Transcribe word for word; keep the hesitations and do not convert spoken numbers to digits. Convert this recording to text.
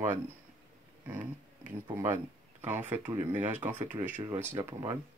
D'une pommade. Quand on fait tout le ménage, quand on fait toutes les choses, voici la pommade.